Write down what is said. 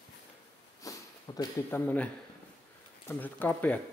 Otettiin tämmöiset kapeat.